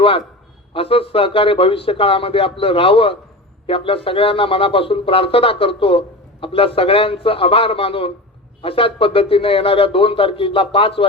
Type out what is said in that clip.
असंच सहकार्य भविष्य काळामध्ये आपलं राहावं हे आपल्या सगळ्यांना मनापासून प्रार्थना करतो. आपल्या सगळ्यांचं आभार मानून अशाच पद्धतीने येणाऱ्या 2 तारखेला 5.